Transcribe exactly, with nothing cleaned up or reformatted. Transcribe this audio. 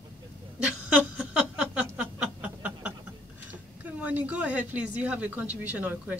Good morning. Go ahead, please. Do you have a contribution or a question?